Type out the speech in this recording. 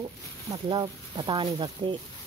मतलब बता नहीं सकते।